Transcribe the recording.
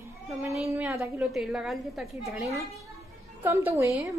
तो मैंने इनमें आधा किलो तेल लगा लिया ताकि झड़े ना। कम तो हुए हैं।